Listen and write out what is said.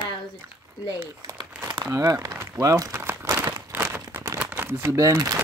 Lay's. All right. Well, this has been.